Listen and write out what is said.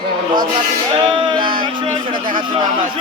পাতলা দৃশ্যটা দেখার জন্য আমরা।